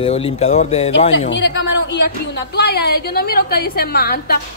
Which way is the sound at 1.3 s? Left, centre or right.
Left.